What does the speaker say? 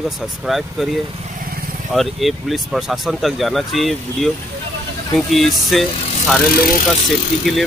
को सब्सक्राइब करिए और ये पुलिस प्रशासन तक जाना चाहिए वीडियो, क्योंकि इससे सारे लोगों का सेफ्टी के लिए।